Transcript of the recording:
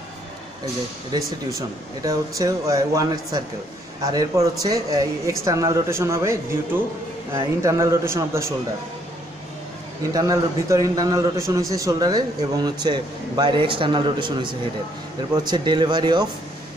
এই যে রেস্টিটিউশন, এটা হচ্ছে 1/8 সার্কেল। আর এরপর হচ্ছে এক্সটার্নাল রোটেশন হবে due to internal rotation of the shoulder. Internal, ভিতরে ইন্টারনাল রোটেশন হয়েছে শোল্ডারের এবং হচ্ছে বাইরে এক্সটার্নাল রোটেশন হয়েছে হেডের। এরপর হচ্ছে ডেলিভারি অফ।